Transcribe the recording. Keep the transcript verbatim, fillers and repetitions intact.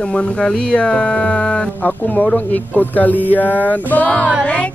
Teman kalian. Aku mau dong ikut kalian. Boleh.